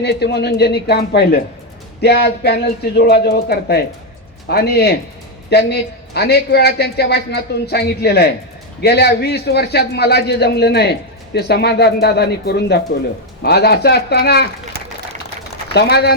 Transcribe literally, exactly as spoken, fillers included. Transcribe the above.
नेते म्हणून ज्यांनी काम पाहिलं ते आज पॅनलची जुळवाजुळव करतायत आणि त्यांनी अनेक वेळा त्यांच्या भाषणातून सांगितलेलं आहे, गेल्या वीस वर्षात मला जे जमलं नाही ते समाधान दादांनी करून दाखवलं. आज असं असताना समाधान.